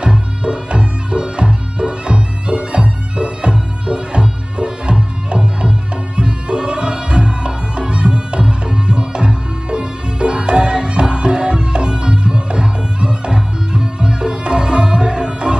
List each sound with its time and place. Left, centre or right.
0.0 s music: right